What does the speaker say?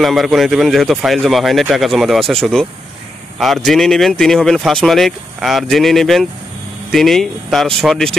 Number করে নিতে পারেন, যেহেতু ফাইল জমা হয়নি, টাকা জমা দেওয়া আছে শুধু। আর যিনি নেবেন তিনি হবেন ফার্স্ট মালিক, আর যিনি নেবেন তিনি তার স্ব।